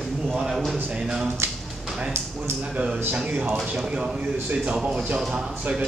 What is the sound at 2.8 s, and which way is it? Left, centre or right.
Speech, right.